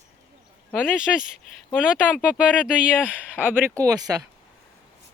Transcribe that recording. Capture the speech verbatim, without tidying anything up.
Вони щось, воно там попереду є абрикоса.